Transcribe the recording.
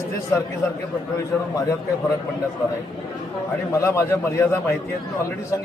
ते सारखे सारखे प्रश्न विचारून माझ्यात काही फरक पडण्यातला नाही आणि मला माझ्या मर्यादा माहिती आहेत, मी ऑलरेडी सांगितलं.